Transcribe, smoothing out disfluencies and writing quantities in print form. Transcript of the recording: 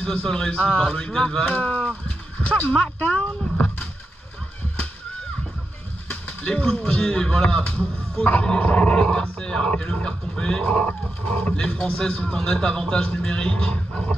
Au sol réussi par Loïc Delval. Is that mat down? Les coups de pied, voilà, pour faucher les jambes de l'adversaire et le faire tomber. Les Français sont en net avantage numérique.